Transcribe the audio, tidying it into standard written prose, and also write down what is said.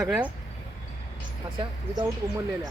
सगळ्या अशा विदाऊट उमललेल्या.